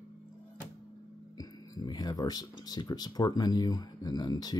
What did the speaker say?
And we have our Cicret support menu, and then to